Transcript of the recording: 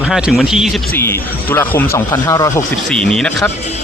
15 ถึงวันที่ 24 ตุลาคม 2564 นี้นะครับ